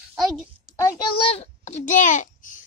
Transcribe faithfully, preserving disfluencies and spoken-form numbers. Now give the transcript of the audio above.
I, I can live up there.